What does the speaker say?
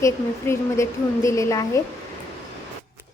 Cake मी फ्रीजमध्ये ठेवून दिलेला आहे.